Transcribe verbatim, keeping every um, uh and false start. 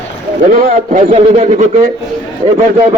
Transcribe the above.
ধন্যবাদ ফয়সাল হৃদয় দীপুকে। এই পর্যায়ে।